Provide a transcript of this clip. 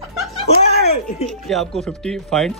ये आपको 50 फाइन।